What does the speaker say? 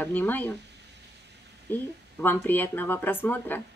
Обнимаю и вам приятного просмотра.